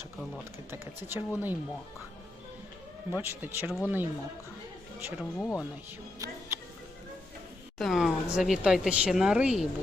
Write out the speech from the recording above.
Шоколадки таке. Це червоний мак. Бачите, червоний мак. Червоний. Так, завітайте ще на рибу.